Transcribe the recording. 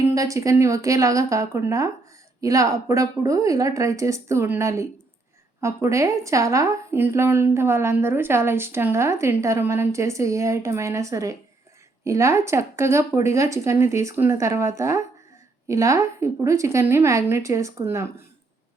ఇంకా చికెన్ని ఒకేలాగా కాకుండా ఇలా అప్పుడప్పుడు ఇలా ట్రై చేస్తూ ఉండాలి. అప్పుడే చాలా ఇంట్లో ఉండే వాళ్ళందరూ చాలా ఇష్టంగా తింటారు మనం చేసే ఏ ఐటమ్ అయినా సరే. ఇలా చక్కగా పొడిగా చికెన్ని తీసుకున్న తర్వాత ఇలా ఇప్పుడు చికెన్ని మ్యాగ్నేట్ చేసుకుందాం.